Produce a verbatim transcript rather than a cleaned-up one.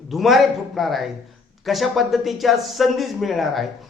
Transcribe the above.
धुमारे फुटणार आहेत, कशा पद्धतीच्या संधीच मिळणार आहेत.